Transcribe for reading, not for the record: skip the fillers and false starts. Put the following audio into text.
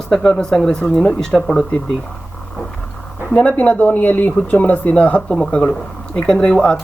ಪುಸ್ತಕಗಳನ್ನು ಸಂಗ್ರಹಿಸಲು ನೀನು ಇಷ್ಟಪಡುತ್ತಿದ್ದಿ. ನೆನಪಿನ ದೋಣಿಯಲ್ಲಿ ಹುಚ್ಚು ಮನಸ್ಸಿನ 10 ಮುಖಗಳು. ಏಕೆಂದರೆ ಇವು.